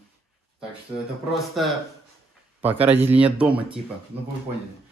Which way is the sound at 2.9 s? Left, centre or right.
Centre.